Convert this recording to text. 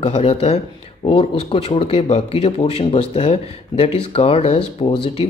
कहा जाता है, और उसको छोड़ के बाकी जो पोर्शन बचता है that is called as positive.